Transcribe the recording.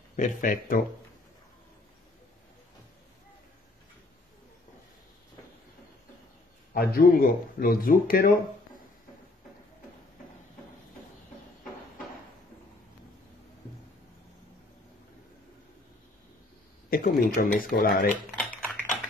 Perfetto. Aggiungo lo zucchero. E comincio a mescolare.